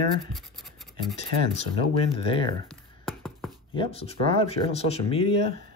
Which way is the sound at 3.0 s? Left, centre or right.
Centre.